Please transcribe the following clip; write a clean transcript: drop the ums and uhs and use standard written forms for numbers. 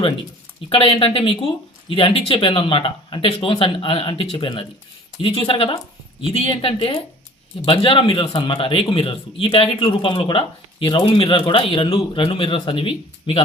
చూడండి, ఇక్కడ ఏంటంటే మీకు ఇది అంటించే పెన్ అనమాట. అంటే స్టోన్స్ అంటించే పెన్ అది. ఇది చూసారు కదా, ఇది ఏంటంటే బంజారా మిర్రర్స్ అనమాట, రేకు మిర్రర్స్. ఈ ప్యాకెట్ల రూపంలో కూడా ఈ రౌండ్ మిర్రర్ కూడా ఈ రెండు మిర్రర్స్ అనేవి మీకు.